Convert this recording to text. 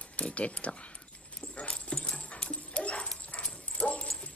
Il était temps.